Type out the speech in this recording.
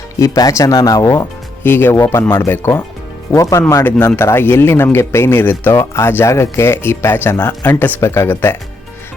ಈ ಪ್ಯಾಚನ್ನು ನಾವು ಹೀಗೆ ಓಪನ್ ಮಾಡಬೇಕು. ಓಪನ್ ಮಾಡಿದ ನಂತರ ಎಲ್ಲಿ ನಮಗೆ ಪೇಯ್ನ್ ಇರುತ್ತೋ ಆ ಜಾಗಕ್ಕೆ ಈ ಪ್ಯಾಚನ್ನು ಅಂಟಿಸ್ಬೇಕಾಗತ್ತೆ.